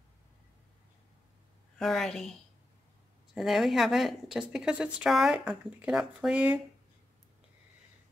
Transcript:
Alrighty, so there we have it. Just because it's dry, I can pick it up for you.